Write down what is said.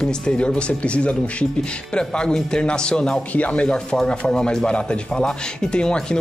No exterior você precisa de um chip pré-pago internacional, que é a melhor forma, a forma mais barata de falar, e tem um aqui no